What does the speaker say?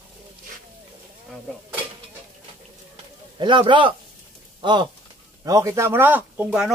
Ah, bro. Hello, bro. Oh, nakita mo na kung gaano.